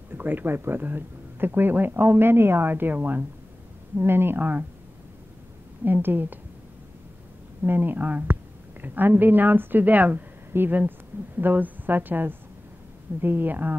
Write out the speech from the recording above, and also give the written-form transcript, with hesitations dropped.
The Great White Brotherhood. The Great White. Oh, many are, dear one. Many are. Indeed. Many are. Good. Unbeknownst to them, even those such as the